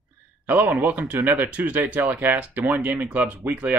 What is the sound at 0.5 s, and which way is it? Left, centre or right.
Speech, right.